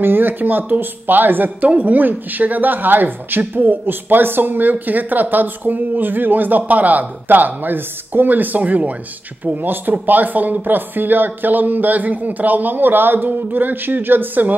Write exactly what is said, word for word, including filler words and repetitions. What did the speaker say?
Menina que matou os pais é tão ruim que chega a dar raiva. Tipo, os pais são meio que retratados como os vilões da parada. Tá, mas como eles são vilões? Tipo, mostra o pai falando pra filha que ela não deve encontrar o namorado durante o dia de semana.